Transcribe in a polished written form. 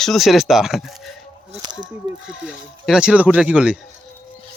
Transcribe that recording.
শুধু সেরেস্তা। এখানে ছিল তো খুঁটিটা, কি করলি?